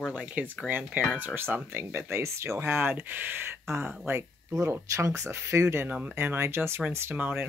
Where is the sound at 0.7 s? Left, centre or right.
Right.